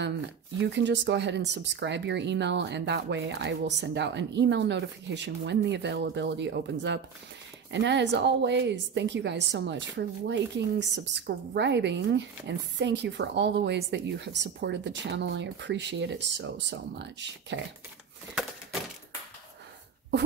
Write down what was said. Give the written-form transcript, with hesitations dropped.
You can just go ahead and subscribe your email, and that way I will send out an email notification when the availability opens up. And as always, thank you guys so much for liking, subscribing, and thank you for all the ways that you have supported the channel. I appreciate it so, so much. Okay.